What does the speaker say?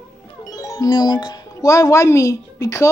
You know, like, why me? Because.